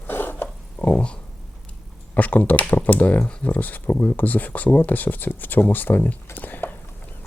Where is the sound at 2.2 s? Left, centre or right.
Left.